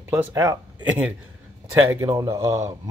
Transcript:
Plus app and tag it on the